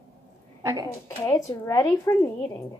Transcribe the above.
Okay. Okay, it's ready for kneading.